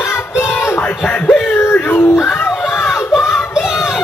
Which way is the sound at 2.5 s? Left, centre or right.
Centre.